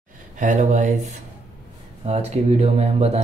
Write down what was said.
Hello guys, आज की video में हम बताएं।